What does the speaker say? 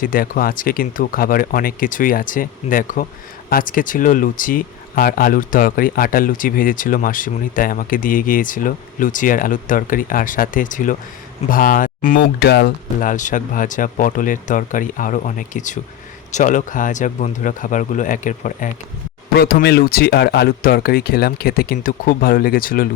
দেখো আজকে কিন্তু খাবারে অনেক কিছুই আছে। দেখো আজকে ছিল লুচি আর আলুর তরকারি। আটার লুচি ভেজেছিল মাসিমণি, তাই আমাকে দিয়ে গিয়েছিল লুচি আর আলুর তরকারি। আর সাথে ছিল ভাত, মুগ ডাল, লাল শাক ভাজা, পটলের তরকারি, আরও অনেক কিছু। চলো খাওয়া যাক বন্ধুরা খাবারগুলো একের পর এক। প্রথমে লুচি আর আলুর তরকারি খেলাম, খেতে কিন্তু খুব ভালো লেগেছিল।